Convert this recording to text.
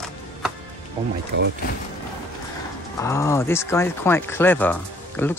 Oh my God. Oh, this guy is quite clever. It looks